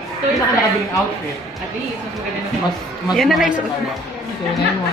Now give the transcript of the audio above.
Hindi na ako nakabiling outfit. At least, mas maganda na. Mas Yan na lang suot mo. 09.